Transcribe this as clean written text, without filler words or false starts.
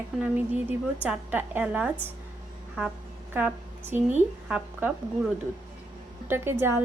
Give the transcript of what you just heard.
এখন আমি দিয়ে দিব 4টা এলাচ, হাফ কাপ চিনি, হাফ কাপ গুঁড়ো দুধ। দুধটাকে জাল।